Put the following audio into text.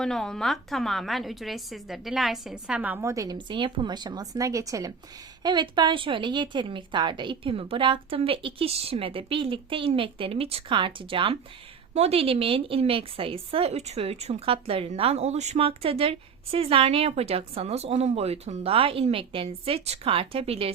Abone olmak tamamen ücretsizdir. Dilerseniz hemen modelimizin yapım aşamasına geçelim. Evet, ben şöyle yeteri miktarda ipimi bıraktım ve iki şişime de birlikte ilmeklerimi çıkartacağım. Modelimin ilmek sayısı 3 ve 3'ün katlarından oluşmaktadır. Sizler ne yapacaksanız onun boyutunda ilmeklerinizi çıkartabilirsiniz.